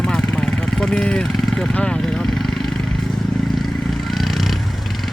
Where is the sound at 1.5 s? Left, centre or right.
Centre.